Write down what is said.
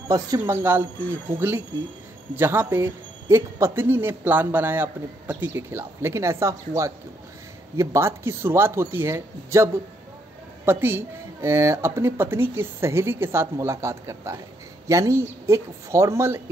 पश्चिम बंगाल की हुगली की, जहां पे एक पत्नी ने प्लान बनाया अपने पति के खिलाफ। लेकिन ऐसा हुआ क्यों? ये बात की शुरुआत होती है जब पति अपनी पत्नी की सहेली के साथ मुलाकात करता है, यानी एक फॉर्मल।